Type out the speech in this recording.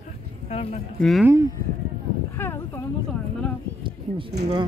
Aram nang. Ha, abo tono muchung ang nono. Muchungo.